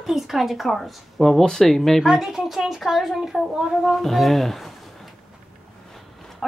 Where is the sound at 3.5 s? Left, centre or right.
Centre.